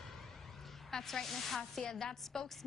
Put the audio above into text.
That's right, Natassia. That spokesman.